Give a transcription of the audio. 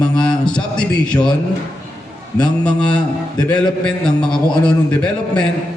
Mga subdivision, ng mga development, ng mga kung ano-anong development.